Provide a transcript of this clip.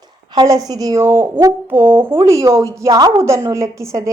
ಹಳಸಿದೆಯೋ, ಉಪ್ಪೋ ಹುಳಿಯೋ ಯಾವುದನ್ನು ಲೆಕ್ಕಿಸದೆ.